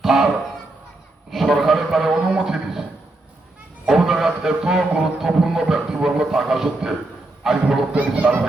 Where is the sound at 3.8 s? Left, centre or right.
Centre.